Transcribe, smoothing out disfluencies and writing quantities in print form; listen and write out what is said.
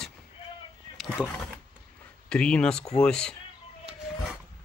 Три насквозь.